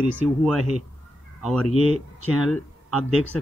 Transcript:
Receive हुआ है और ये चैनल आप देख सकते।